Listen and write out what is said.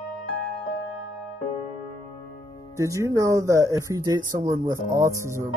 Did you know that if you date someone with autism,